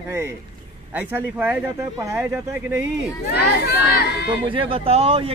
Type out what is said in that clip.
है। ऐसा लिखवाया जाता है, पढ़ाया जाता है कि नहीं? तो मुझे बताओ ये।